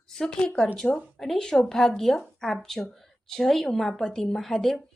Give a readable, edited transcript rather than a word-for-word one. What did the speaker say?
સુખી કરજો અને સૌભાગ્ય આપજો. જય ઉમાપતિ મહાદેવ.